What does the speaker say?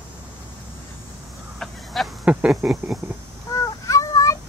Oh, I want.